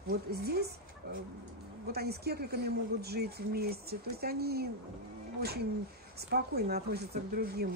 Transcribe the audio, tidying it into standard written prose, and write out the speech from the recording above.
Вот здесь вот они с кекликами могут жить вместе, то есть они очень спокойно относятся к другим.